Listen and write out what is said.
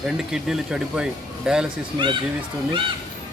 రెండు కిడ్నీలు చెడిపోయి డయాలసిస్ మీద జీవిస్తుంది.